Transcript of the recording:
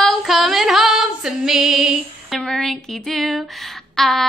Coming home to me. Rinky doo.